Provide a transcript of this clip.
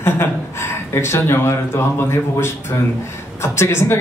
액션 영화를 또 한번 해보고 싶은 갑자기 생각이.